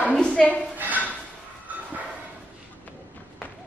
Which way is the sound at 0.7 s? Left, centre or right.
Right.